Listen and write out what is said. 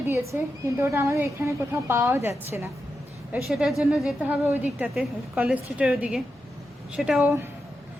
দিয়েছে, কিন্তু ওটা আমাদের এখানে কোথাও পাওয়া যাচ্ছে না। সেটার জন্য যেতে হবে ওই দিকটাতে, কলেজ স্ট্রিটের ওদিকে। সেটাও।